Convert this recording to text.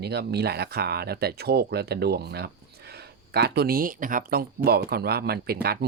นี่ก็มีหลายราคาแล้วแต่โชคแล้วแต่ดวงนะครับ การ์ดตัวนี้นะครับต้องบอกไว้ก่อนว่ามันเป็นการ์ด